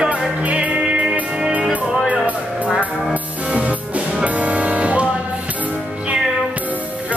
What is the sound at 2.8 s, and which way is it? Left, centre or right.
Music, right.